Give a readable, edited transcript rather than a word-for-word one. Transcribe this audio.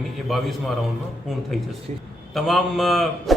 એ 22મા રાઉન્ડમાં પૂર્ણ થઈ જશે. તમામ.